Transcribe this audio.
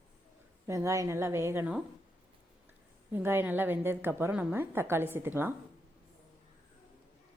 வெங்காயம் நல்லா வேகணும். வெங்காயம் நல்லா வெந்ததுக்கப்புறம் நம்ம தக்காளி சேர்த்துக்கலாம்.